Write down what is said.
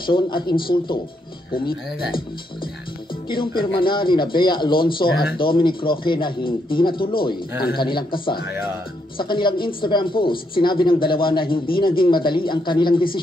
At insulto. Ayan. Kinumpirma na ni Bea Alonzo at Dominic Roque na hindi natuloy ang kanilang kasal. Ayun. Sa kanilang Instagram post, sinabi ng dalawa na hindi naging madali ang kanilang desisyon.